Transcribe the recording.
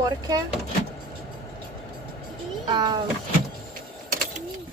Porque.